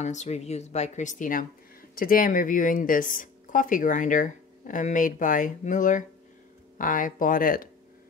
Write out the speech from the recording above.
Honest Reviews by Khrystyna. Today I'm reviewing this coffee grinder made by Mueller. I bought it.